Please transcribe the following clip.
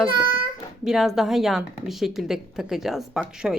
Biraz daha yan bir şekilde takacağız. Bak şöyle.